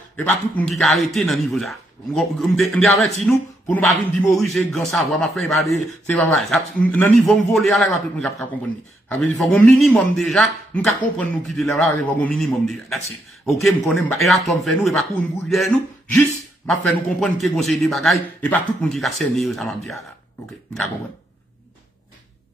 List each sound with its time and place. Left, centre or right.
0.1 s a man's voice: centre